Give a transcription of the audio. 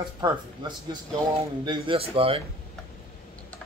That's perfect. Let's just go on and do this thing.